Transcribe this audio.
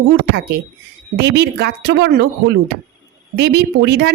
মুগুর থাকে। দেবীর গাত্রবর্ণ হলুদ। দেবীর পরিধান।